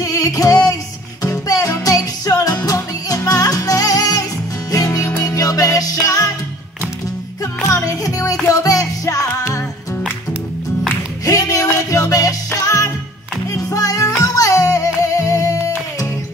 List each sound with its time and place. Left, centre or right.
0.0 s music: left
1.9 s music: left
7.6 s music: left
11.2 s music: left